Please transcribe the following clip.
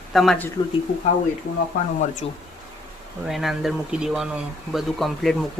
તમારે જેટલું તીખું ખાવું એટલું નાખવાનું મરચું. હવે એના અંદર મૂકી દેવાનું, બધું કમ્પ્લીટ મૂકવું.